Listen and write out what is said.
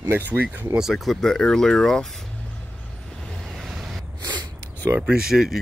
Next week, once I clip that air layer off. So I appreciate you